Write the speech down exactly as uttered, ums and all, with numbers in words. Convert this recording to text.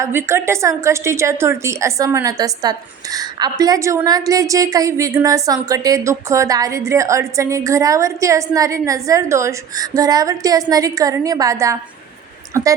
विकट संकष्टी चतुर्थी असं म्हणत असतात. आपल्या जीवनातले जे काही विघ्न, संकटे, दुःख, दारिद्र्य, अडचणी, घरावरती असणारी नजरदोष, घरावरती असणारी करणी बाधा, तर.